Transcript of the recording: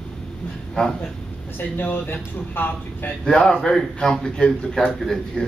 Huh? I said no, they're too hard to calculate. They are very complicated to calculate, yes.